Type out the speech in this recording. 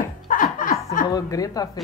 Você falou Greta.